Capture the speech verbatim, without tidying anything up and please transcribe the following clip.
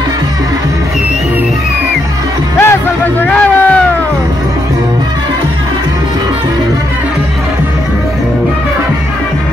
¡Eso, el Bechagabo!